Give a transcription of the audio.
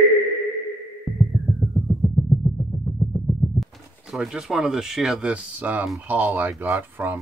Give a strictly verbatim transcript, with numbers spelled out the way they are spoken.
So I just wanted to share this um, haul I got from